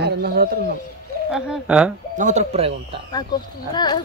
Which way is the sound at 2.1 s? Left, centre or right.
Right.